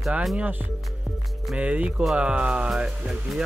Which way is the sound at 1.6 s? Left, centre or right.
Right.